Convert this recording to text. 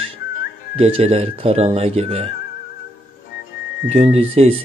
Geceler karanlığa gebe. Gündüze ise.